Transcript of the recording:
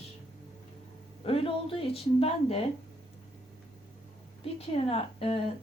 Öyle olduğu için ben de bir kenar.